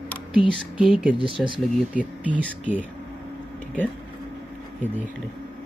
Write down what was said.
30K की resistance लगी होती है, 30K, ठीक है, ये देख लें।